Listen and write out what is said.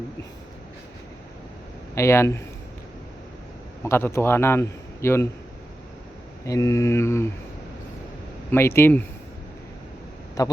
Ayan, makatotohanan yun. And maitim. Tapos.